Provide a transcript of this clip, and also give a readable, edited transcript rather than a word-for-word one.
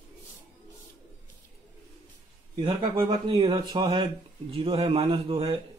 इधर का कोई बात नहीं, इधर 6 है, 0 है, -2 है।